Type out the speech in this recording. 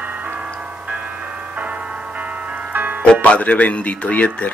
Oh Padre bendito y eterno.